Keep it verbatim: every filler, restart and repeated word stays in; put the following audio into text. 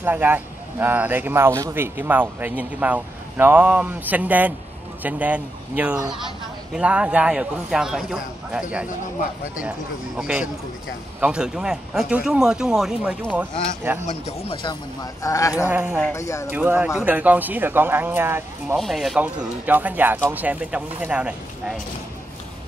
Lá gai. À, đây cái màu nữa quý vị, cái màu đây, nhìn cái màu nó xanh đen, xanh đen như cái lá gai ở Cù Lao Chàm phải không chú? Dạ, dạ. Nó, nó mọc ở trên dạ. khu rừng ok. Con thử chú nghe. À, chú chú mời chú ngồi đi, mời chú ngồi. À, dạ. Mình chủ mà sao mình mời? À, bây giờ là chú chú đợi con xí rồi con ăn món này, con thử cho khán giả con xem bên trong như thế nào này. Đây.